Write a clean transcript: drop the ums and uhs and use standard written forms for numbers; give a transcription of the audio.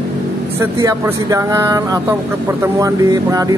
Setiap persidangan atau pertemuan di pengadilan.